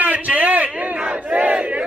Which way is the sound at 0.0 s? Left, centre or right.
Right.